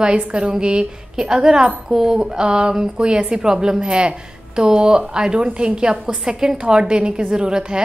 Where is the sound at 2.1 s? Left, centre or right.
Right.